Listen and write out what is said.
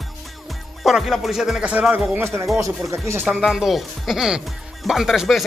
Bueno, aquí la policía tiene que hacer algo con este negocio porque aquí se están dando... Van tres veces.